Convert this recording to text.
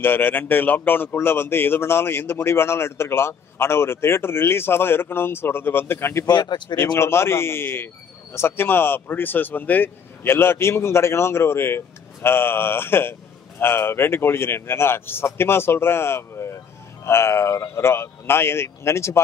இந்த ரெண்டு லாக்டவுனுக்குள்ள வந்து எது வேணாலும் எந்த முடிவு வேணாலும் எடுத்துருக்கலாம். ஆனா ஒரு தியேட்டர் ரிலீஸாக தான் இருக்கணும்னு சொல்றது வந்து கண்டிப்பா இவங்கள மாதிரி சத்தியமா ப்ரொடியூசர்ஸ் வந்து எல்லா டீமுக்கும் கிடைக்கணுங்கிற ஒரு வேண்டுகோள்கிறேன். ஏன்னா சத்தியமா சொல்றேன், நான் நினைச்சு.